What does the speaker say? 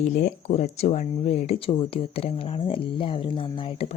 കുറച്ച് one word ചോദ്യോത്തരങ്ങളാണ്. എല്ലാവരും നന്നായിട്ട്.